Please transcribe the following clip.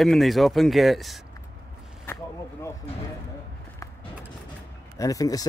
Him and these open gates. Got to love an open gate, mate. Anything to see?